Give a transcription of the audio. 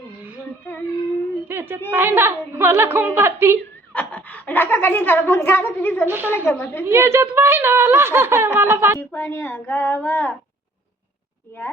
वतन. याच्यात पाय ना मला कुंपाती. नका कधी जरा पण गाणं तुझी जमत तुला जमत. याच्यात पाय ना मला मला. पाण्या गावा या.